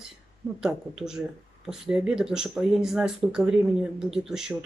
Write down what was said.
Ну так вот уже после обеда, потому что я не знаю, сколько времени будет еще.